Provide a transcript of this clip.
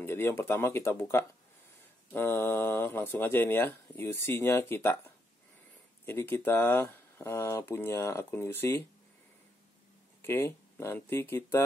Jadi yang pertama kita buka langsung aja ini ya, UC-nya kita. Jadi kita punya akun UC. Oke, nanti kita